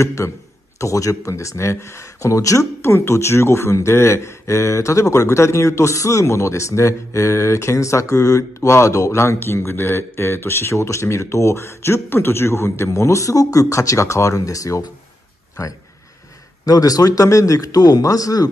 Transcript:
10分。徒歩10分ですね。この10分と15分で、例えばこれ具体的に言うと、スーモのですね、検索ワードランキングで、指標として見ると、10分と15分ってものすごく価値が変わるんですよ。はい。なのでそういった面でいくと、まず